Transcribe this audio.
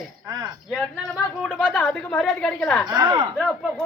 என்னமா கூப்பிட்டு பார்த்தா அதுக்கு மரியாதை கிடைக்கல. இப்ப.